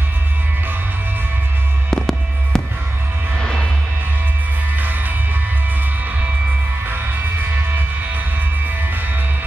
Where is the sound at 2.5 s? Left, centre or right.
Centre.